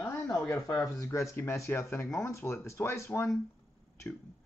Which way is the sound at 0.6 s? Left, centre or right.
Left.